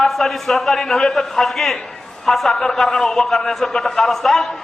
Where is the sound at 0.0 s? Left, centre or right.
Centre.